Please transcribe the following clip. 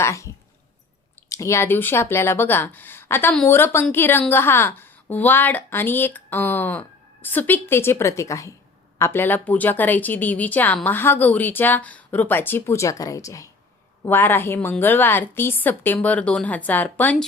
आहे. या दिवशी आपल्याला बघा आता मोरपंखी रंग हा वाढ आणि एक सुपीकतेचे प्रतीक आहे. आपल्याला पूजा करायची देवीच्या महागौरीच्या रूपाची पूजा करायची आहे. वार आहे मंगळवार, 30 सप्टेंबर 2025.